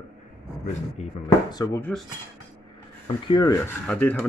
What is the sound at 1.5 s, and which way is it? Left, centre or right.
Speech, centre.